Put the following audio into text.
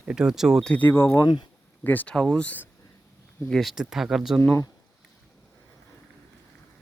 এটা হচ্ছে অতিথি ভবন, গেস্ট হাউস, গেস্টের থাকার জন্য।